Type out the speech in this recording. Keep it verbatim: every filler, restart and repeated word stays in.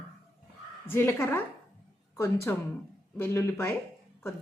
జీలకర్ర, కొంచెం వెల్లుల్లిపాయ.